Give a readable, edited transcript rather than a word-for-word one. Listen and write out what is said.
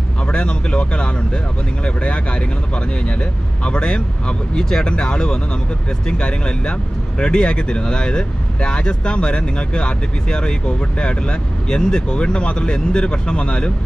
അവിടെ നമുക്ക് ലോക്കൽ ആളുണ്ട്. അപ്പോൾ നിങ്ങൾ എവിടെയാ കാര്യങ്ങളെന്ന് പറഞ്ഞു കഴിഞ്ഞാൽ അവിടെയും ഈ ചേട്ടന്റെ ആൾ വന്ന് നമുക്ക് ടെസ്റ്റിങ് കാര്യങ്ങളെല്ലാം റെഡിയാക്കി തരും. അതായത് രാജസ്ഥാൻ വരെ നിങ്ങൾക്ക് RT-PCR ഈ കോവിഡിന്റെ ആയിട്ടുള്ള എന്ത് കോവിഡിന്റെ മാത്രമല്ല എന്തൊരു പ്രശ്നം വന്നാലും.